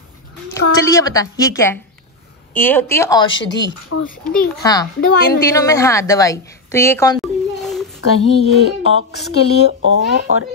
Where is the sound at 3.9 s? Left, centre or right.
Left.